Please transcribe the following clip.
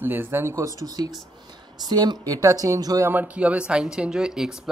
Less than equals to 6. Same এটা change হয়ে আমার কী হবে? সাইন চেঞ্জ হয়ে এক্স।